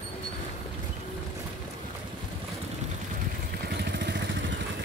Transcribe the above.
(no speech)